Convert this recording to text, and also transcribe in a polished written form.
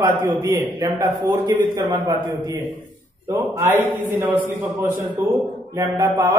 होती है, लैम्डा 4 के व्युत्क्रमानुपाती होती है। तो I is inversely proportional to lambda power।